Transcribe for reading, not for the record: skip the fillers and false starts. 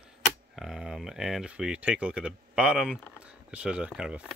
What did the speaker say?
And if we take a look at the bottom, this was a kind of a